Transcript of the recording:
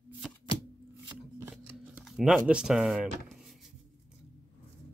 Not this time.